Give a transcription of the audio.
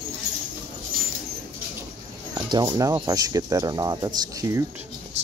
I don't know if I should get that or not. That's cute. It's